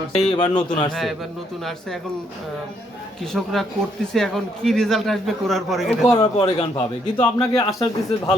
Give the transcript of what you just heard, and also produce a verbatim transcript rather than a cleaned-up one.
এই এবার নতুন আসছে। হ্যাঁ, এবার নতুন আসছে। এখন আহ, কৃষকরা করতেছে, এখন কি রেজাল্ট আসবে করার পরে। করার পরে গান পাবে, কিন্তু আপনাকে আশ্বাস দিচ্ছে ভালো।